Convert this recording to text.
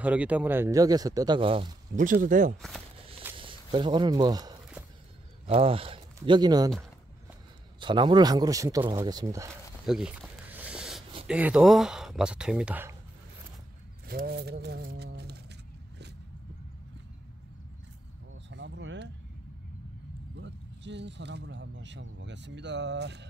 흐르기 때문에 여기에서 뜨다가 물 줘도 돼요. 그래서 오늘 뭐, 여기는 소나무를 한 그루 심도록 하겠습니다. 여기도 마사토입니다. 자, 그러면 소나무를, 멋진 소나무를 한번 심어 보겠습니다.